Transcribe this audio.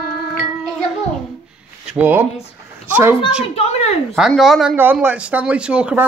Is it warm? It's warm. It is. So, oh, it smells like Domino's. Hang on, hang on. Let Stanley talk about